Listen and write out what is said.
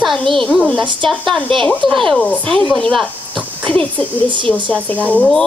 さんにこんなしちゃったんで、本当だよ。最後には特別嬉しいお知らせがあります。